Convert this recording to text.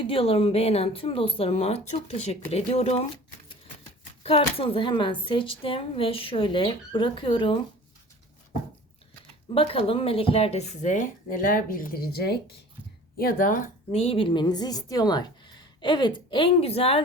Videolarımı beğenen tüm dostlarıma çok teşekkür ediyorum. Kartınızı hemen seçtim ve şöyle bırakıyorum. Bakalım melekler de size neler bildirecek ya da neyi bilmenizi istiyorlar. Evet, en güzel